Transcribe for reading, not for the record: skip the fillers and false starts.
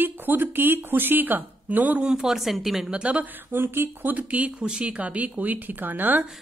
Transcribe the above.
खुद की खुशी का, no room for sentiment, मतलब उनकी खुद की खुशी का भी कोई ठिकाना।